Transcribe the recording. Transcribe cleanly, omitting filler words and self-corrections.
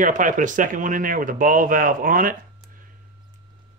I'll probably put a second one in there with a ball valve on it.